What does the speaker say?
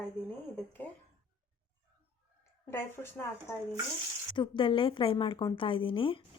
ಇದ್ದೀನಿ. ಇದಕ್ಕೆ ಡ್ರೈ ಫ್ರೂಟ್ಸ್ನ ಹಾಕ್ತಾ ಇದ್ದೀನಿ. ತುಪ್ಪದಲ್ಲೇ ಫ್ರೈ ಮಾಡ್ಕೊತಾ ಇದ್ದೀನಿ.